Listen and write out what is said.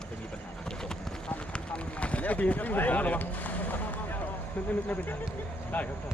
จะมีปัญหากระจก ไม่ดีไม่เป็นไรระวัง ไม่เป็นไรได้ครับ.